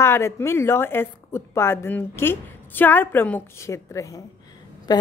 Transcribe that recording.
भारत में लौह अयस्क उत्पादन के 4 प्रमुख क्षेत्र हैं।